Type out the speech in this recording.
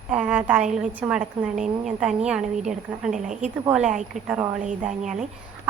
തലയിൽ വെച്ച് മടക്കുന്നുണ്ട്. ഞാൻ തനിയാണ് വീഡിയോ എടുക്കുന്നത്, കണ്ടില്ലേ? ഇതുപോലെ ആയിക്കിട്ട് റോൾ ചെയ്ത് കഴിഞ്ഞാൽ.